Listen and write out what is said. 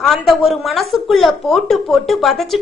அந்த ஒரு மனசுக்குள்ள போட்டு போட்டு வதச்சு.